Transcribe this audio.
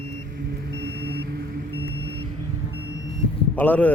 பலர்.